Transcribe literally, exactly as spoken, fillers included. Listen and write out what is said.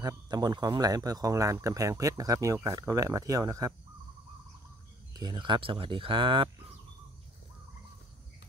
ครับตำบลคลองไหลอำเภอคลองลานกำแพงเพชรนะครับ มีโอกาสก็แวะมาเที่ยวนะครับ โอเคนะครับ สวัสดีครับ